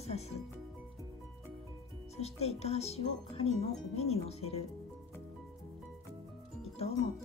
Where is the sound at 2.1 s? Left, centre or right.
Left.